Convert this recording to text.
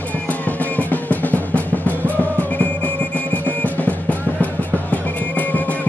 (no speech)